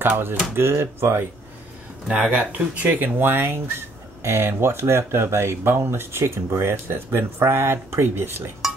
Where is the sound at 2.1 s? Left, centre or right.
Right.